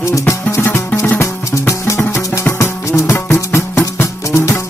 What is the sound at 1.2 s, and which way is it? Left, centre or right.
Music, left.